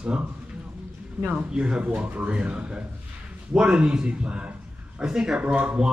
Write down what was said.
No? No. You have Walkeriana, okay. What an easy plant. I think I brought one.